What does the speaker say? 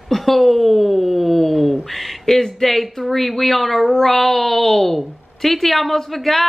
Oh, it's day 3. We on a roll. TT almost forgot.